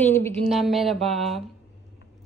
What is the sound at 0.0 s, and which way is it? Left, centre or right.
Speech, centre.